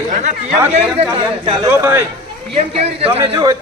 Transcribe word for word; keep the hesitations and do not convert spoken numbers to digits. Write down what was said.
જો ભાઈ, તમે જો.